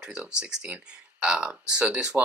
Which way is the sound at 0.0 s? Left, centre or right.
Centre.